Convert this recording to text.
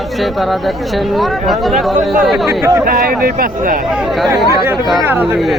তারা দেখছেন কত দলে দলে কাঁধে কাঁধে কাঁধ মিলিয়ে।